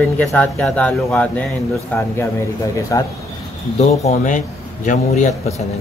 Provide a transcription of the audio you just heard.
इनके साथ क्या ताल्लुकात हैं हिंदुस्तान के अमेरिका के साथ? दो कौमें जमहूरियत पसंद हैं।